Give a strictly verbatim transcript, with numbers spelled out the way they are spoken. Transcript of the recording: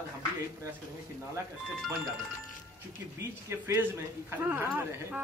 हम भी यही प्रयास करेंगे कि नाला का स्केच बन जाए, क्योंकि बीच के फेज में ये खाली ध्यान में रहे।